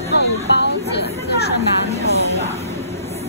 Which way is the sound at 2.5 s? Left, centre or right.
Left.